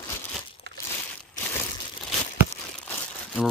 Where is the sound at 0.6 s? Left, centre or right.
Right.